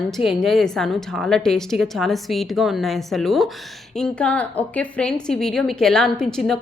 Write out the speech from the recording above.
మంచిగా ఎంజాయ్ చేశాను. చాలా టేస్టీగా, చాలా స్వీట్గా ఉన్నాయి అసలు. ఇంకా ఓకే ఫ్రెండ్స్, ఈ వీడియో మీకు ఎలా అనిపించిందో.